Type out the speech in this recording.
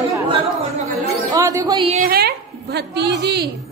और देखो ये है भतीजी।